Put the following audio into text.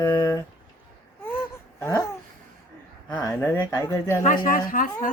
हा हा अनन्या काय करते? अनन्या. हास हास.